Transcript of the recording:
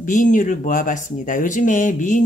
미인류를 모아봤습니다. 요즘에 미인